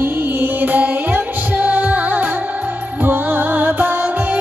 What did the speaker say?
你来养伤，我帮你。